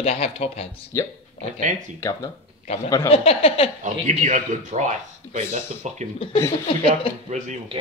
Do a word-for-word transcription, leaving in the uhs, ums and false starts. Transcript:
They have top hats. Yep. Okay. Fancy. Governor. Governor. But um, I'll give you a good price. Wait, that's the fucking the guy from Resident Evil four.